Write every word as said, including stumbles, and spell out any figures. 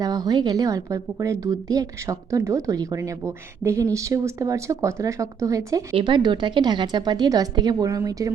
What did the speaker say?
দেওয়া হয়ে গেলে অল্প অল্প করে দুধ দিয়ে একটা শক্ত ডো তৈরি করে নেব। দেখে নিশ্চয়ই বুঝতে পারছো কতটা শক্ত হয়েছে। এবার ডোটাকে ঢাকা চাপা দিয়ে দশ থেকে পনেরো মিনিটের।